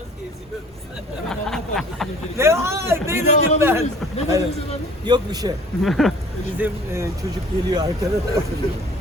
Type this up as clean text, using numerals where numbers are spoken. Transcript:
Geziyoruz. Ne dedim ben? Ne dediniz efendim? Yok bir şey. Bizim çocuk geliyor arkada.